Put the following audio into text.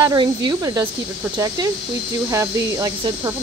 Flattering view, but it does keep it protected. We do have the, like I said, purple.